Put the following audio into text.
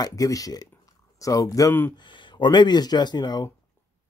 Give a shit. So them, or maybe it's just, you know,